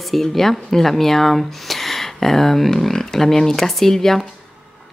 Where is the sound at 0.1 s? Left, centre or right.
Centre.